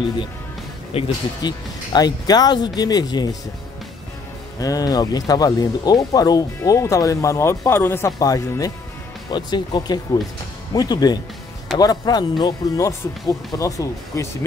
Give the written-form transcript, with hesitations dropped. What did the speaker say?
Ali dentro. O que está escrito aqui? Ah, em caso de emergência. Ah, alguém estava lendo. Ou parou, ou estava lendo o manual e parou nessa página, né? Pode ser qualquer coisa. Muito bem. Agora, para o nosso conhecimento.